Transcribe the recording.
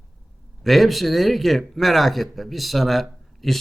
Ve hepsi dedi ki merak etme, biz sana